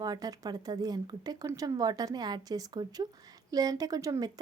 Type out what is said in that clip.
Water పడుతుంది అనుకుంటే కొంచెం వాటర్ని యాడ్ చేసుకోవచ్చు, లేదంటే కొంచెం మెత్త.